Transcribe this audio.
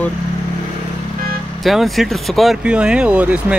और 7 seater Scorpio है और इसमें।